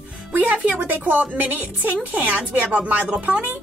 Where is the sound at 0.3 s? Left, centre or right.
Right.